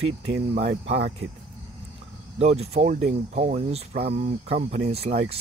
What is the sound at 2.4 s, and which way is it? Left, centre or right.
Speech, right.